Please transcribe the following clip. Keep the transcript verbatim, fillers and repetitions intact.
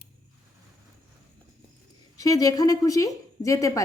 সে যেখানে খুশি যেতে পারে।